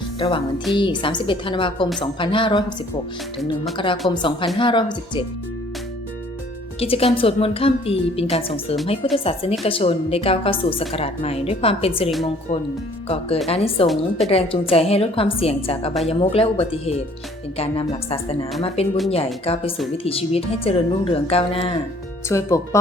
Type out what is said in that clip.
ระหว่างวันที่ 31 ธันวาคม 2566 ถึง 1 มกราคม 2567 กิจกรรมสวดมนต์ข้ามปีเป็นการส่งเสริมให้พุทธศาสนิกชนได้ก้าวเข้าสู่ศักราชใหม่ด้วยความเป็นสิริมงคล ก่อเกิดอานิสงส์เป็นแรงจูงใจให้ลดความเสี่ยงจากอบายมุขและอุบัติเหตุ เป็นการนำหลักศาสนามาเป็นบุญใหญ่ก้าวไปสู่วิถีชีวิตให้เจริญรุ่งเรืองก้าวหน้า ช่วยปกป้อง